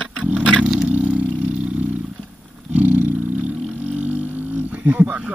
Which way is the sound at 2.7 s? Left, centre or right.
Right.